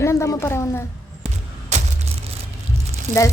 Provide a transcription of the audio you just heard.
പിന്നെന്താ അമ്മ പറയാൻ വന്നത്? എന്തായാലും.